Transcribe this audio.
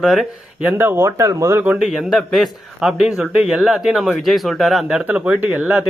எந்த ஹோட்டல் முதல் கொண்டு எந்த பிளேஸ் அப்படின்னு சொல்லிட்டு எல்லாத்தையும் நம்ம விஜய் சொல்லிட்டாரு. அந்த இடத்துல போயிட்டு எல்லாத்தையும்.